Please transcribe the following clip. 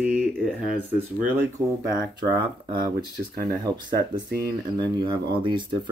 It has this really cool backdrop, which just kind of helps set the scene, and then you have all these different